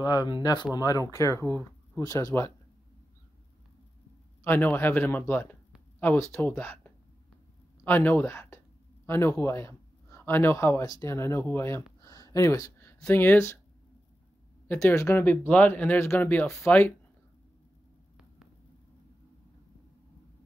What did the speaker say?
I'm Nephilim. I don't care who says what. I know I have it in my blood. I was told that. I know that. I know who I am. I know how I stand. I know who I am. Anyways, the thing is, if there's going to be blood and there's going to be a fight,